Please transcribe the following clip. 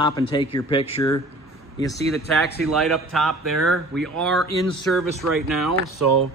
And take your picture. You see the taxi light up top there. We are in service right now, so.